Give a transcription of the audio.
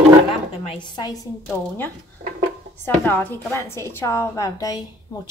Đó là một cái máy xay sinh tố nhé. Sau đó thì các bạn sẽ cho vào đây.